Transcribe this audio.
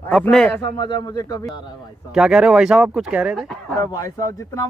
अपने ऐसा मजा मुझे कभी आ रहा है भाई साहब। क्या कह रहे हो भाई साहब, आप कुछ कह रहे थे? अरे भाई साहब जितना।